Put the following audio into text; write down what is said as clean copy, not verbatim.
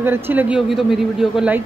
अगर अच्छी लगी होगी तो मेरी वीडियो को लाइक।